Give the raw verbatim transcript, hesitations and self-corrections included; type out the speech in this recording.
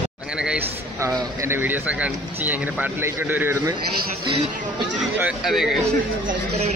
അങ്ങനെ ഗൈസ്, എന്റെ വീഡിയോസൊക്കെ കാണിച്ച് ഞാൻ ഇങ്ങനെ പാട്ടിലേക്ക് കൊണ്ടുവരുമായിരുന്നു. അതെ ഗൈസ്.